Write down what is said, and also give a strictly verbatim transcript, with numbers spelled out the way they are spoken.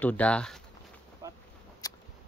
To the.